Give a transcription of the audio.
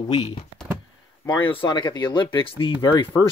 Wii. Mario Sonic at the Olympics, the very first